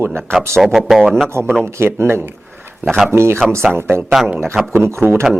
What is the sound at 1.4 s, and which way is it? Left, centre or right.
Speech, right.